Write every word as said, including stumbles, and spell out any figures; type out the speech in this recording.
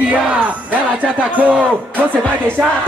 Ela te atacou, você vai deixar?